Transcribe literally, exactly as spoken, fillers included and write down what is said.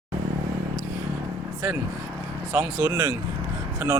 เส้น สองศูนย์หนึ่ง ถนน